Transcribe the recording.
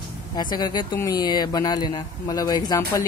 ऐसे करके तुम ये बना लेना, मतलब एग्जाम्पल।